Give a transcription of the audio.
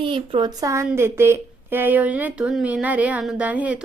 प्रोत्साहन देते. या योजनेतून मिळणारे अनुदान हे.